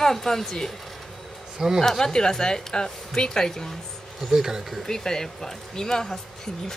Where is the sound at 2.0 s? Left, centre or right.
Centre.